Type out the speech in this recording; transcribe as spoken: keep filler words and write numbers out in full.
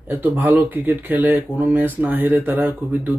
এত ভালো ক্রিকেট খেলে, কোনো ম্যাচ না হেরে তারা খুবই।